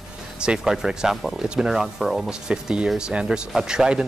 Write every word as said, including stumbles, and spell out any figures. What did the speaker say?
Safeguard, for example, it's been around for almost fifty years, and there's a tried and